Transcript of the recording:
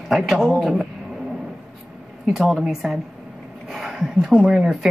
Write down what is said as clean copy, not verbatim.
I told him. You told him, he said. No more interference.